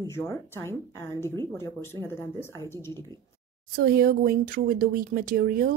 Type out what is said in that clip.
Your time and degree, what you're pursuing other than this IITG degree. So here, going through with the week material,